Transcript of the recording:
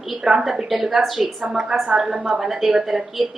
ఈ ప్రాంత బిడ్డలుగా శ్రీ సమ్మక్క సారలమ్మ వనదేవతల కీర్తి.